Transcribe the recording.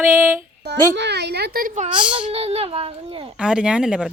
അതിനകത്തൊരു പാമ്പുണ്ടെന്നാ പറഞ്ഞേ. ആര്? ഞാനല്ലേ പറഞ്ഞു.